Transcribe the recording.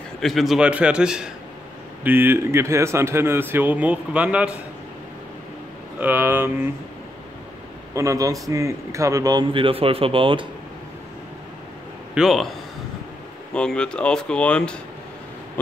Ich bin soweit fertig. Die GPS-Antenne ist hier oben hochgewandert. Und ansonsten Kabelbaum wieder voll verbaut. Ja, morgen wird aufgeräumt.